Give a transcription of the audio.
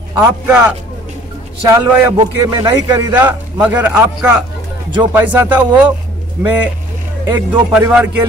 आपका शालवा या बुके मैं नहीं खरीदा, मगर आपका जो पैसा था वो मैं एक दो परिवार के।